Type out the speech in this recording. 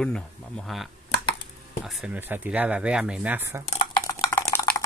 Vamos a hacer nuestra tirada de amenaza.